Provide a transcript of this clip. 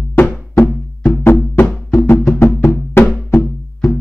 (no speech)